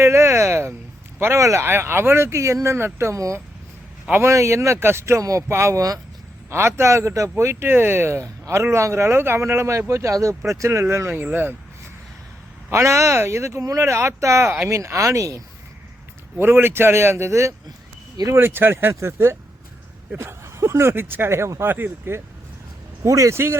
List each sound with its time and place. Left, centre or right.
0.0 s speech: right
1.6 s speech: right
8.2 s speech: right
12.7 s speech: right
16.4 s speech: right
18.3 s speech: right
23.0 s speech: right